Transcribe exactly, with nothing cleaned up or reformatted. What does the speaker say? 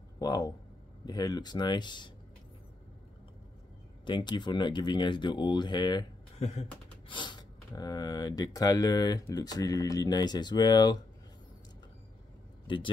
Wow, the hair looks nice. Thank you for not giving us the old hair. uh, the color looks really really nice as well. The